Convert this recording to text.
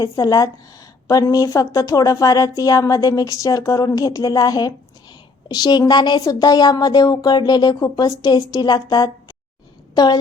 Salad, पण मी फक्त थोडंफारच यामध्ये मिक्सचर करून घेतलेलं आहे. शेंगदाणेसुद्धा यामध्ये उकडलेले खूपच टेस्टी लागतात.